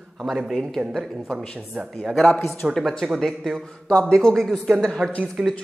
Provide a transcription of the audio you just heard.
हमारे ब्रेन के अंदर इंफॉर्मेशन जाती है। अगर आप किसी छोटे बच्चे को देखते हो तो आप देखोगे कि उसके अंदर हर चीज़ के लिए।